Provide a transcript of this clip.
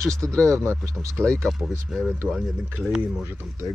Czyste drewno, jakoś tam sklejka powiedzmy, ewentualnie jeden klej, może tam tego.